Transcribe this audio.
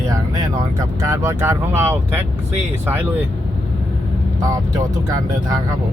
อย่างแน่นอนกับการบริการของเราแท็กซี่สายลุย ตอบโจทย์ทุกการเดินทางครับผม